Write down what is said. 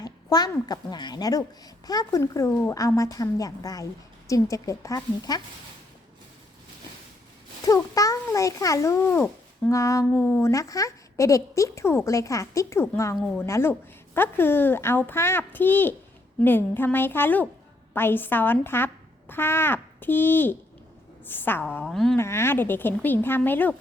คว่ำกับหงายนะลูก ถ้าคุณครูเอามาทำอย่างไร จึงจะเกิดภาพนี้คะ ถูกต้องเลยค่ะลูก งองูนะคะ เด็กๆติ๊กถูกเลยค่ะ ติ๊กถูกงองูนะลูก ก็คือเอาภาพที่ 1ทำไมคะลูก ไปซ้อนทับภาพที่ 2นะ เด็กๆเห็นครูหญิงทำไหมลูก